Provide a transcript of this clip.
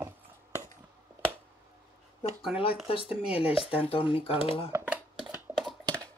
Jokainen laittaa sitten mieleistään tonnikalaa.